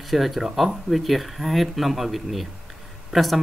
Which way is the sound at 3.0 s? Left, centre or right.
Centre.